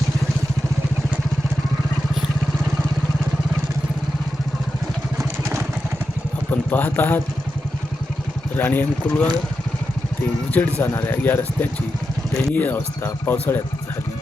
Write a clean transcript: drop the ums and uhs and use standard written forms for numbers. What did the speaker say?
आपण पाहत आहात राणी अंकुलगा ते उजेड जाणाऱ्या या रस्त्याची दयनीय अवस्था पावसाळ्यात झाली.